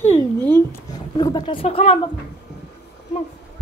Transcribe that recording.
Go back. Let's go. Come on, come on.